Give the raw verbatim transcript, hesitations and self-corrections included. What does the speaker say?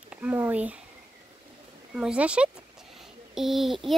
Mój, mój zeszyt i